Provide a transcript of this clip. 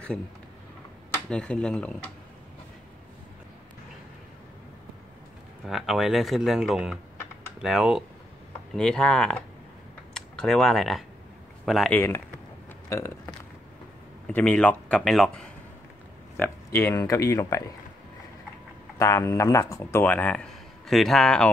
ขึ้น เลื่อนขึ้นเลื่อนลง นะเอาไว้เลื่อนขึ้นเลื่อนลง แล้ว อันนี้ถ้า เขาเรียกว่าอะไรนะ เวลาเอน มันจะมีล็อกกับไม่ล็อก แบบเอนเก้าอี้ลงไป ตามน้ำหนักของตัวนะฮะคือถ้าเอา